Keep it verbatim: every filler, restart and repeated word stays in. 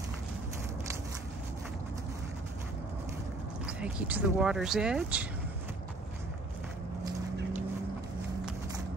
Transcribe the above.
Take you to the water's edge.